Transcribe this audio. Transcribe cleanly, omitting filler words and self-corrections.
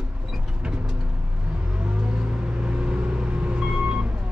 (no speech)